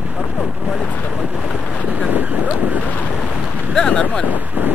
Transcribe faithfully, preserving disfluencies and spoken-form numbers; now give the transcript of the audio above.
Попробуй провалиться там. Да, нормально.